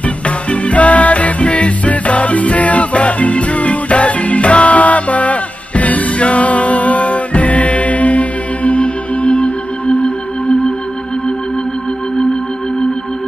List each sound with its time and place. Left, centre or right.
0.5 s music: left